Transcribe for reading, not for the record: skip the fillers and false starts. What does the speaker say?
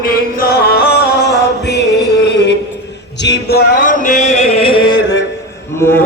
নবী জীবনের।